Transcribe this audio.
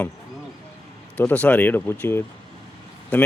તો તો સારી હેડો પૂછ્યું. તમે.